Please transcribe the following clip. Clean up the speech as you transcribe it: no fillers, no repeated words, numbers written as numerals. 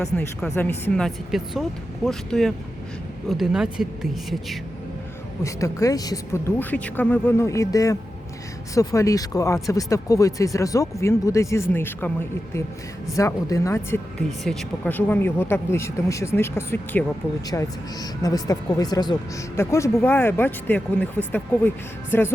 Знижка замість 17 500 коштує 11 тисяч. Ось таке, ще з подушечками воно іде. Софа-ліжко. А це виставковий цей зразок, він буде зі знижками йти за 11 тисяч. Покажу вам його так ближче, тому що знижка суттєва виходить на виставковий зразок. Також буває, бачите, як у них виставковий зразок.